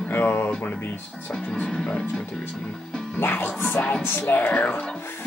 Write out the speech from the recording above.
Oh, one of these sections. Right, just going to take this nice and slow.